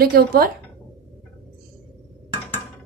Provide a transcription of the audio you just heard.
के ऊपर।